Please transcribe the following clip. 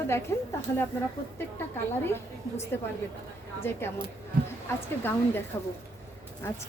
দেখেন, তাহলে আপনারা প্রত্যেকটা কালারই বুঝতে পারবেন যে কেমন। আজকে গাউন দেখাবো। আজকে।